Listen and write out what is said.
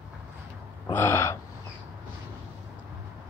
Ah.